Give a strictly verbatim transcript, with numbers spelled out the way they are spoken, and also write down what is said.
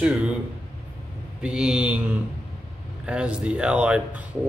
Two being as the Allied